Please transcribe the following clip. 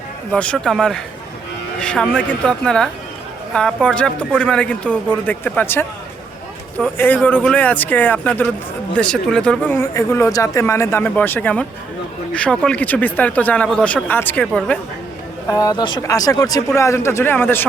দর্শক, আমার সামনে কিন্তু আপনারা পর্যাপ্ত পরিমাণে কিন্তু গরু দেখতে পাচ্ছেন। তো এই গরুগুলোই আজকে আপনাদের উদ্দেশ্যে তুলে ধরবো এবং এগুলো যাতে মানে দামে বয়সে কেমন সকল কিছু বিস্তারিত জানাবো দর্শক আজকের পর্বে। দর্শক, আশা করছি পুরো আয়োজনটা জুড়ে আমাদের।